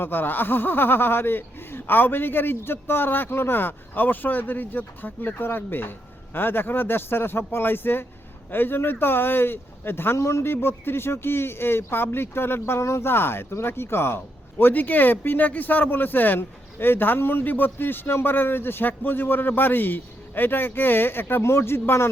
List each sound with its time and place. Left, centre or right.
0.0 s speech: left
14.6 s speech: left